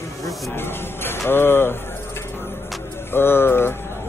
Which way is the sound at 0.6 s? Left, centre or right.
Left.